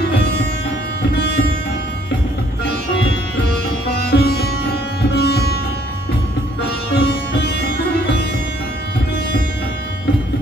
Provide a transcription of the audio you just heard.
(no speech)